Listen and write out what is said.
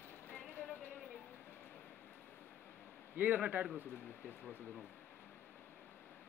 यही रखना, टाइट करो थोड़ा सा दोनों।